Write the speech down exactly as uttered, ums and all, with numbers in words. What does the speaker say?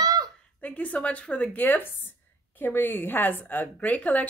Thank you so much for the gifts. Kimberly has a great collection.